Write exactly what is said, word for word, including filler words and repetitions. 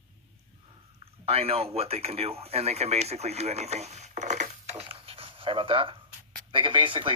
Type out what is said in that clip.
I know what they can do, and they can basically do anything. Sorry about that. They can basically